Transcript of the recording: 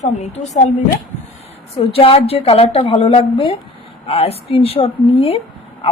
From Nitu's Almirah. So যার যে কালারটা ভালো লাগবে স্ক্রিনশট নিয়ে।